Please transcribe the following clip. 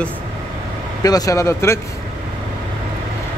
Pela Charada Truck.